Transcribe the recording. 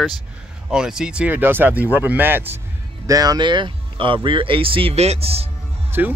On the seats here, it does have the rubber mats down there, rear AC vents too.